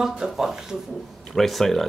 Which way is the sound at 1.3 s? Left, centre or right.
Centre.